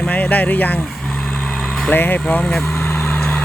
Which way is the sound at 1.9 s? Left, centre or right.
Left.